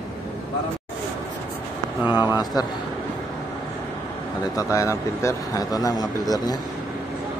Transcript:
Mga master, palit na tayo ng filter. Ito na mga filter niya.